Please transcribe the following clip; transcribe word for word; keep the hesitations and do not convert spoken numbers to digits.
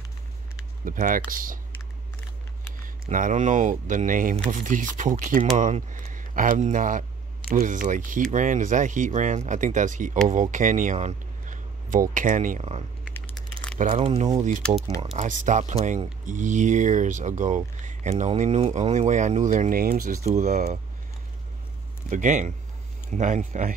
The packs. Now, I don't know the name of these Pokemon. I have not. What is this, like Heatran? Is that Heatran? I think that's Heat. Or Volcanion. Volcanion. But I don't know these Pokemon. I stopped playing years ago, and the only new, only way I knew their names is through the, the game. And I, I